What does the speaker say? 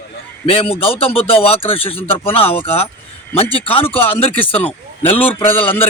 మేము Gautam Buddha walker association తరఫున ఒక మంచి కానుక అందరికి ఇస్తున్నాం, నెల్లూరు ప్రజలందరికీ.